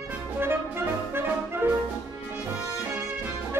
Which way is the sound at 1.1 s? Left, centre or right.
Right.